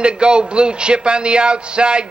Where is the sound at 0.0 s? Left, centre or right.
Right.